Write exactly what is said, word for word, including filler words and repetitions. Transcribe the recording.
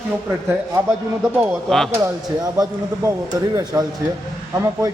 Operate થાય. આ બાજુનું દબાવો તો હા. આગળ હાલશે, આ બાજુનું દબાવો તો રિવર્સ હાલશે. આમાં કોઈ.